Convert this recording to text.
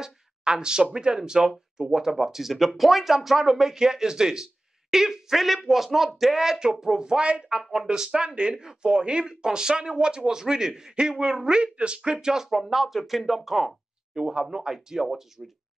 and submitted himself to water baptism. The point I'm trying to make here is this. If Philip was not there to provide an understanding for him concerning what he was reading, he will read the scriptures from now till kingdom come. He will have no idea what he's reading.